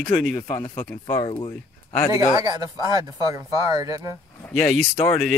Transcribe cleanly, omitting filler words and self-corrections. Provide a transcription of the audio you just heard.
You couldn't even find the fucking firewood. I had to go. I had the fucking fire, didn't I? Yeah, you started it.